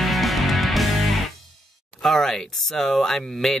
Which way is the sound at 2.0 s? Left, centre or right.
Centre.